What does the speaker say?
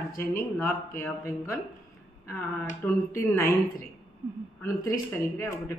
Adjoining North Bay of Bengal 29thରେ, 29 ତାରିଖରେ ଆଉ ଗୋଟେ।